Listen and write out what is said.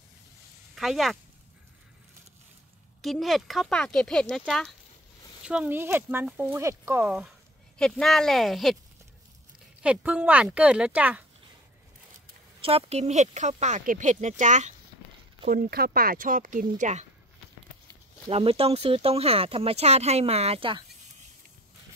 ใครอยาก กินเห็ดเข้าป่าเก็บเห็ดนะจ๊ะ ช่วงนี้เห็ดมันปูเห็ดก่อ เห็ดหน้าแหล่เห็ดพึ่งหวานเกิดแล้วจ้ะ ชอบกินเห็ดเข้าป่าเก็บเห็ดนะจ๊ะ คนเข้าป่าชอบกินจ้ะ เราไม่ต้องซื้อต้องหาธรรมชาติให้มาจ้ะ